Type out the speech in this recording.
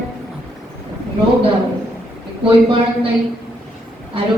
રોગ આવે કે કોઈ પણ કંઈ આરોગ્ય.